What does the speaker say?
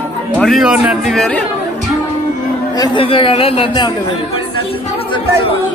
हरियो नाच्ने फेरि यस्तो जग्गाले नाच्ने आउने फेरि।